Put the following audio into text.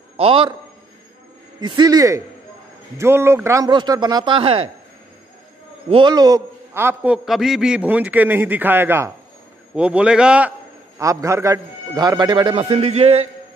और इसीलिए जो लोग ड्रम रोस्टर बनाता है वो लोग आपको कभी भी भूंज के नहीं दिखाएगा। वो बोलेगा आप घर बैठे बैठे मशीन लीजिए।